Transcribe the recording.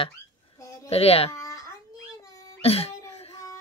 베르야.